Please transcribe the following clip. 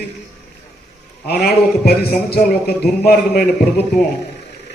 ఆనాడు ఒక 10 సంవత్సరాలు ఒక దుర్మార్గమైన ప్రభుత్వం.